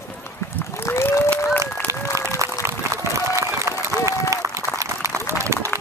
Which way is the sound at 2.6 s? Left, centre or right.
Right.